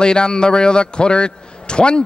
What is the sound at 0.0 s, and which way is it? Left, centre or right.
A man's voice, left.